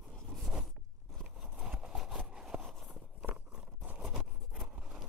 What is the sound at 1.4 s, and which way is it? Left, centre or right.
Clip-clop, centre.